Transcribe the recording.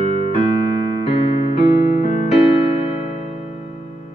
(no speech)